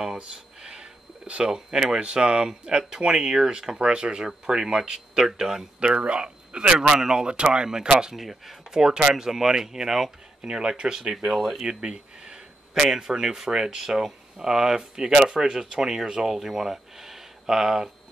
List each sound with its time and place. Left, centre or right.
0.2 s speech: centre
2.0 s speech: right
5.8 s speech: right; by 10.1 s centre
10.4 s speech: right; by 11.6 s centre
11.6 s a sound: centre
12.9 s speech: centre